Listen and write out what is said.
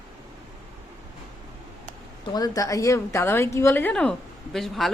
তোমাদের দাদাভাই কি বলে জানো, বেশ ভালো।